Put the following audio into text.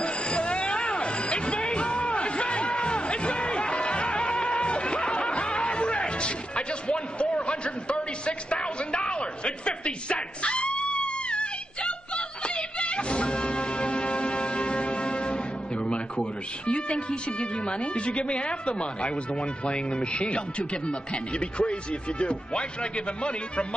It's me! It's me! It's me! I'm rich! I just won $436,000 and 50 cents! I don't believe it! They were my quarters. You think he should give you money? You should give me half the money. I was the one playing the machine. Don't you give him a penny. You'd be crazy if you do. Why should I give him money from